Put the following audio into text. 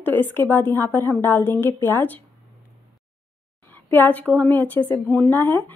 तो इसके बाद यहाँ पर हम डाल देंगे प्याज। प्याज को हमें अच्छे से भूनना है।